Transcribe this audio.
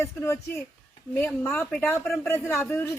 చేసుకుని వచ్చి మా పిఠాపురం ప్రజల అభివృద్ధి.